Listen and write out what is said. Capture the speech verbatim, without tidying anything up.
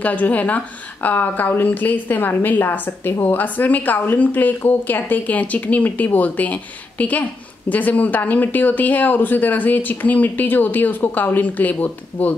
का जो है ना काउलिन क्ले इस्तेमाल में ला सकते हो। असल में काउलिन क्ले को कहते क्या हैं, चिकनी मिट्टी बोलते हैं, ठीक है। जैसे मुल्तानी मिट्टी होती है और उसी तरह से ये चिकनी मिट्टी जो होती है उसको काउलिन क्ले बोलते।